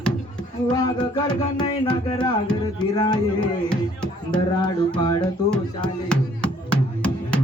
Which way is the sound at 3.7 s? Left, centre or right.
Centre.